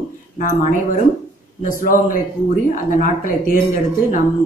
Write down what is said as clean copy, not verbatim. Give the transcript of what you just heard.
நாம் அனைவரும் இந்த ஸ்லோகங்களை கூறி அந்த நாட்களை தேர்ந்தெடுத்து நம்